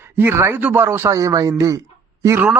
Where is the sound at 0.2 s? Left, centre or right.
Right.